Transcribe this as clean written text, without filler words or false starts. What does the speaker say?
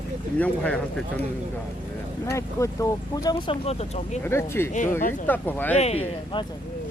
김영파한테 졌는 거 아니에요. 네, 그 또 부정선거도 좀 있고. 그렇지. 그거 예, 맞아요. 있다고 봐야지. 예, 맞아요.